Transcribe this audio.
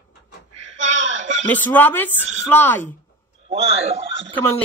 5. Miss Roberts, fly. 1. Come on.